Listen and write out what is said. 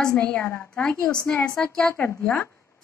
नहीं आ रहा था कि उसने ऐसा क्या कर दिया।